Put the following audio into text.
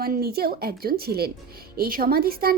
নিজেও একজন ছিলেন। এই সমাধিস্থান।